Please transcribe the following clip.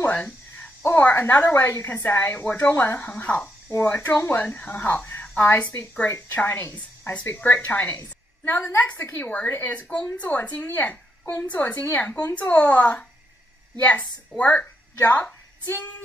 文。Or another way you can say 我中文很好，我中文很好。I speak great Chinese. I speak great Chinese. Now the next keyword is 工作经验。工作经验，工作，yes, work, job, 经。